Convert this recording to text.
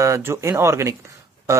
जो इनऑर्गेनिक।